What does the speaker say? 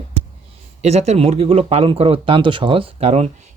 এ জাতের মুরগিগুলো পালন করা অত্যন্ত সহজ, কারণ